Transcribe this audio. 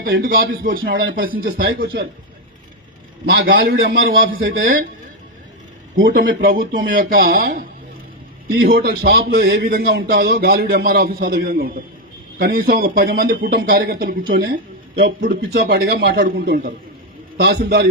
ఎందుకు ఆఫీస్కి వచ్చినాడు అని ప్రశ్నించే స్థాయికి వచ్చారు. మా గాలివీడు ఎంఆర్ఓ ఆఫీస్ అయితే కూటమి ప్రభుత్వం యొక్క టీ హోటల్ షాపులో ఏ విధంగా ఉంటుందో గాలివీడు ఎంఆర్ ఆఫీస్ అదే విధంగా ఉంటుంది. కనీసం ఒక 10 మంది కూటమి కార్యకర్తలు కూర్చొని ఎప్పుడు పిచ్చాపాటిగా మాట్లాడుకుంటూ ఉంటారు. తహసీల్దార్.